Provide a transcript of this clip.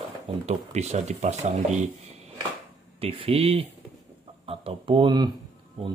untuk bisa dipasang di TV ataupun.